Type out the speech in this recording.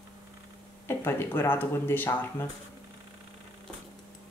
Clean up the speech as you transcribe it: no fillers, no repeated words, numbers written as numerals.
E poi decorato con dei charm.